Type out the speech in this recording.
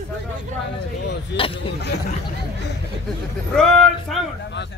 Roll sound.